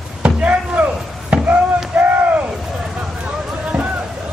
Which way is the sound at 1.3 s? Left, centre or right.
Right.